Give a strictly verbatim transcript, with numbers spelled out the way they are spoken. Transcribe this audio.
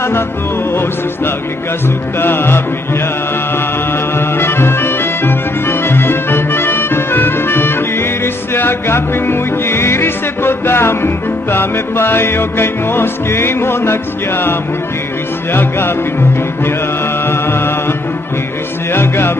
Να δώσεις τα γλυκά σου τα φιλιά. Γύρισε αγάπη μου, γύρισε κοντά μου, θα με πάει ο καημός και η μοναξιά μου. Γύρισε αγάπη μου γλυκιά, γύρισε αγάπη.